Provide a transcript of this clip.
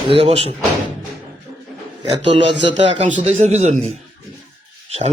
এদিকে বসো। এত লজ্জাতে আকাম শুধাইছ কি জন্য? স্বামী।